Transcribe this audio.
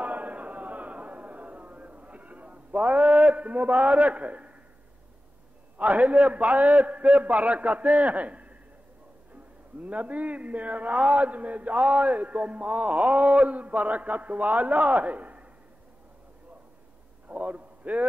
बैत मुबारक है, अहले बैत पे बरकतें हैं। नबी मेराज में जाए तो माहौल बरकत वाला है। और फिर।